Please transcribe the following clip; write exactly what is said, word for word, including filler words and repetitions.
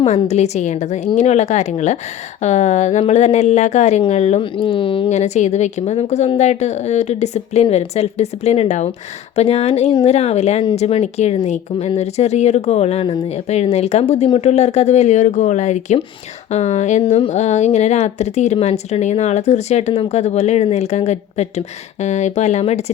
Monthly ചെയ്യേണ്ടത്, ഇങ്ങനെയുള്ള കാര്യങ്ങൾ നമ്മൾ തന്നെ എല്ലാ കാര്യങ്ങളിലും ഇങ്ങനെ ചെയ്ത് വെക്കുമ്പോൾ നമുക്ക് സ്വന്തമായിട്ട് ഒരു ഡിസിപ്ലിൻ വരും, സെൽഫ് ഡിസിപ്ലിൻ ഉണ്ടാവും. അപ്പോൾ ഞാൻ ഇന്ന് രാവിലെ അഞ്ച് മണിക്ക് എഴുന്നേൽക്കും എന്നൊരു ചെറിയൊരു ഗോളാണെന്ന്. അപ്പോൾ എഴുന്നേൽക്കാൻ ബുദ്ധിമുട്ടുള്ളവർക്ക് അത് വലിയൊരു ഗോളായിരിക്കും. എന്നും ഇങ്ങനെ രാത്രി തീരുമാനിച്ചിട്ടുണ്ടെങ്കിൽ നാളെ തീർച്ചയായിട്ടും നമുക്ക് അതുപോലെ എഴുന്നേൽക്കാൻ പറ്റും. ഇപ്പോൾ അലാം അടിച്ച്.